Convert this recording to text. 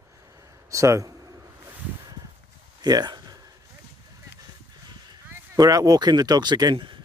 So, yeah. We're out walking the dogs again.